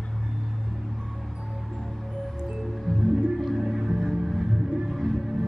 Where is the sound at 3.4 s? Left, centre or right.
Centre.